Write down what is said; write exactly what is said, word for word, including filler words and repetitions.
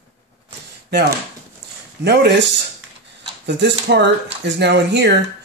Now, notice that this part is now in here.